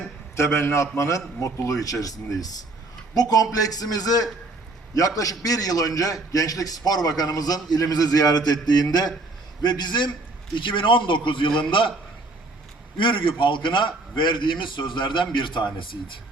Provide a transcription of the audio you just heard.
Temelini atmanın mutluluğu içerisindeyiz. Bu kompleksimizi yaklaşık bir yıl önce Gençlik Spor Bakanımızın ilimizi ziyaret ettiğinde ve bizim 2019 yılında Ürgüp halkına verdiğimiz sözlerden bir tanesiydi.